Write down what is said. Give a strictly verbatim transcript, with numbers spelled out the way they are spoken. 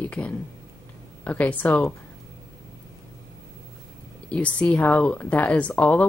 You can, okay, so you see how that is all the